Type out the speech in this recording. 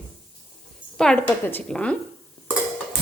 இப்போ அடுப்பத்தை வச்சுக்கலாம்.